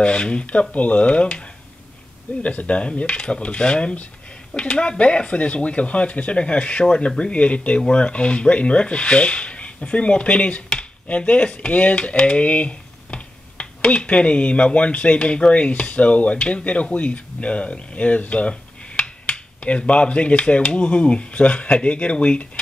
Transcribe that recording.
A couple of, I think that's a dime, yep, a couple of dimes, which is not bad for this week of hunts, considering how short and abbreviated they were in retrospect. And three more pennies, and this is a wheat penny, my one saving grace. So I do get a wheat, as Bob Zinga said, woohoo. So I did get a wheat.